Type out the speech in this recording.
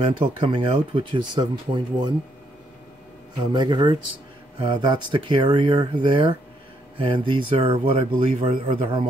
Coming out, which is 7.1 megahertz. That's the carrier there, and these are what I believe are the harmonics.